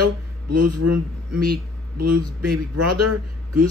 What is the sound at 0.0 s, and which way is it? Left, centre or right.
A man's voice, right.